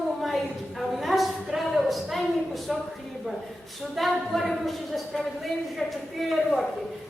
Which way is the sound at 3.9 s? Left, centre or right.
Centre.